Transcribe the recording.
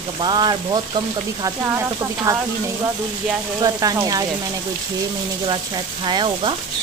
कभार बहुत कम कभी खाती हूँ, मैं तो कभी खाती ही नहीं। पूरा धुल गया है, पता नहीं आज मैंने कोई 6 महीने के बाद शायद खाया होगा।